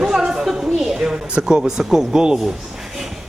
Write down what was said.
Була на ступні. Высоко, высоко в голову.